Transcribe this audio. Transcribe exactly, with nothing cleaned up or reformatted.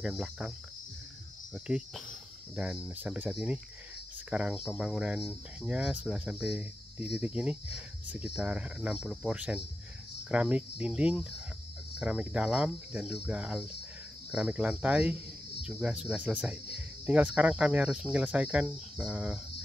Bagian belakang. Oke, dan sampai saat ini sekarang pembangunannya sudah sampai di titik ini sekitar enam puluh persen. Keramik dinding, keramik dalam, dan juga keramik lantai juga sudah selesai. Tinggal sekarang kami harus menyelesaikan uh,